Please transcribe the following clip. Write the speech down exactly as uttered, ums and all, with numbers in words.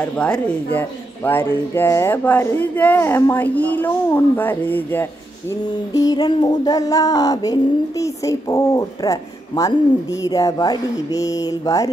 வருக வருக வருக மயிலோன் வருக. இந்திரன் முதலா வெண்திசை போற்ற மந்திர வடிவேல் வரு.